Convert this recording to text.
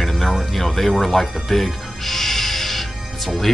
And there were, you know, they were like the big shh, it's illegal.